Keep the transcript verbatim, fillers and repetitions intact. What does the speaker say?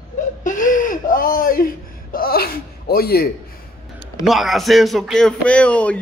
Ay, ay. Oye, no hagas eso, qué feo.